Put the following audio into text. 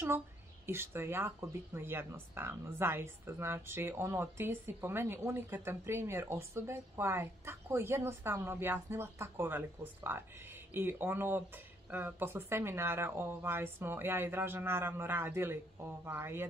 I što je jako bitno, jednostavno, zaista. Znači, ono, ti si po meni unikatan primjer osobe koja je tako jednostavno objasnila tako veliku stvar. I ono, posle seminara, ovaj, smo ja i Draža naravno radili ovaj,